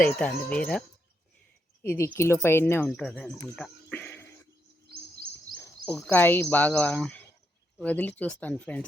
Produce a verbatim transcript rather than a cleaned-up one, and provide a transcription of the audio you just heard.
అవుతుంది బీర. ఇది కిలో పైనే ఉంటుంది అనుకుంటా. ఒక కాయ బాగా వదిలి చూస్తాను ఫ్రెండ్స్.